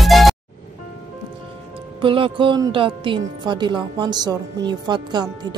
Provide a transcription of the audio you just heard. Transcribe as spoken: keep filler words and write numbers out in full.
Pelakon Datin Fadilah Mansor menyifatkan tidak.